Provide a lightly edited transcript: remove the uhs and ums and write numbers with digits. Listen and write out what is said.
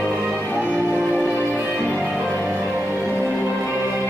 (no speech)